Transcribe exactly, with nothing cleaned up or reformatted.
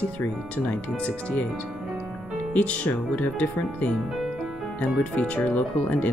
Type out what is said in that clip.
To nineteen sixty-eight. Each show would have different theme and would feature local and